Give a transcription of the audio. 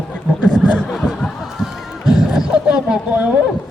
먹겠습니다. 사과 먹어요?